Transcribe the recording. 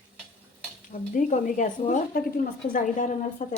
अगदी कमी गॅसवर. तर किती मस्त जाळीदार अनारसा.